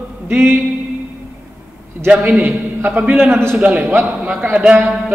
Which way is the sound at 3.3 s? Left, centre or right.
Right.